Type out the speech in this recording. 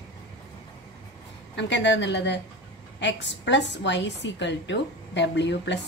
നമുക്ക് എന്താണെന്നുള്ളത്? X plus y is equal to w plus.